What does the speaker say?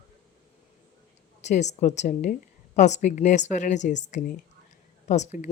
చేసుకోవచ్చండి. పసుపు విఘ్నేశ్వరుని చేసుకుని పసుపు.